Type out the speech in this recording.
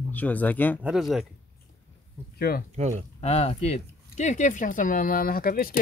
شو زاكي؟ هذا زاكي. شو؟ هذا. أكيد. كيف شخص ما حكتليش.